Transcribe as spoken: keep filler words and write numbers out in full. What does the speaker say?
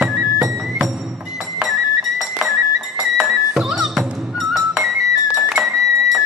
(no speech)